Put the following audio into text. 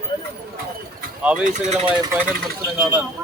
ആവേശകരമായ ഫൈനൽ മത്സരം കാണാൻ.